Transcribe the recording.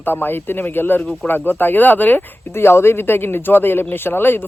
ಮಾಹಿತಿ ನಿಮಗೆಲ್ಲರಿಗೂ ಕೂಡ ಗೊತ್ತಾಗಿದೆ. ಆದರೆ ಇದು ಯಾವುದೇ ರೀತಿಯಾಗಿ ನಿಜವಾದ ಎಲಿಮಿನೇಷನ್ ಅಲ್ಲ, ಇದು.